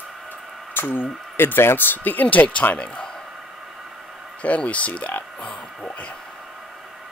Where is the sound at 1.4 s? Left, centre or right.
Left.